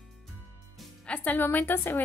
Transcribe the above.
Hasta el momento se ve